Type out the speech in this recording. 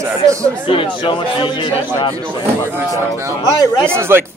Dude, it's so much easier just to have the same fucking shit all the time. All right, ready? This is like.